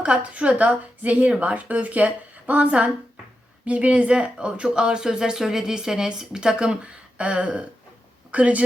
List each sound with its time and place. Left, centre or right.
0.0 s a woman's voice: right